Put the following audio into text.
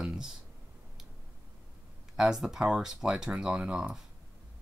As the power supply turns on and off.